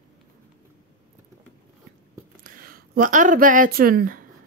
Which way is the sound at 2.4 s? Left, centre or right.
Right.